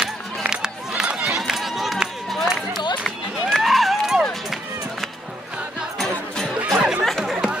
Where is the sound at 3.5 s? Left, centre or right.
Centre.